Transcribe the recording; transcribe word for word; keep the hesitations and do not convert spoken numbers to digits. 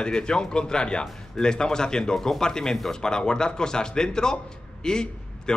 Dirección contraria. Le estamos haciendo compartimentos para guardar cosas dentro y